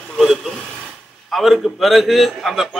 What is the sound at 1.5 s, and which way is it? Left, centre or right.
A man's voice, centre.